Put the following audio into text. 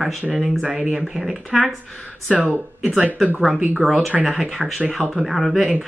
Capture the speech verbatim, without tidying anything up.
And anxiety and panic attacks. So it's like the grumpy girl trying to like actually help him out of it and